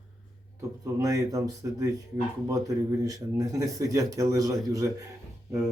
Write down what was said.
Тобто в неї там сидить в інкубаторі, вірніше, не сидять, а лежать вже.